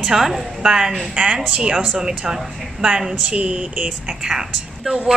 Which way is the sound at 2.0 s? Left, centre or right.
Centre.